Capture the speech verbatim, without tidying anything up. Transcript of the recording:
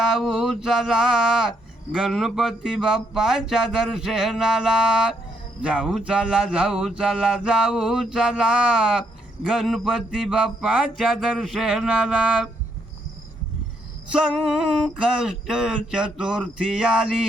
जाऊ चला गणपती बाप्पाच्या दर्शनाला. जाऊ चला, जाऊ चला, जाऊ चला गणपती बाप्पाच्या दर्शनाला. संकष्ट चतुर्थी आली.